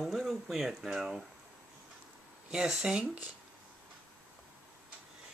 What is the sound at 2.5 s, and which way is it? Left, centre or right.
Speech, centre.